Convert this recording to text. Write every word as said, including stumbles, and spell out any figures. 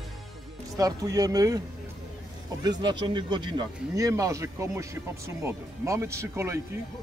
Startujemy o wyznaczonych godzinach. Nie ma, że komuś się popsuł model. Mamy trzy kolejki.